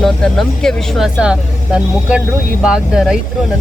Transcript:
ಅನ್ನುವಂಥ ನಂಬಿಕೆ, ವಿಶ್ವಾಸ ನನ್ನ ಮುಖಂಡರು, ಈ ಭಾಗದ ರೈತರು.